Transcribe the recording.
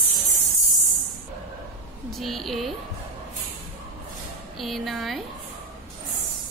GANI।